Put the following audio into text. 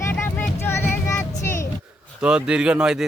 গ্রামে চলে যাচ্ছি। তো দীর্ঘ 9 দিন।